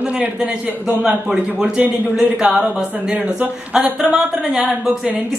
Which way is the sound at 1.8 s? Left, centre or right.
Right.